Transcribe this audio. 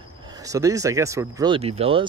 So these, I guess, would really be villas.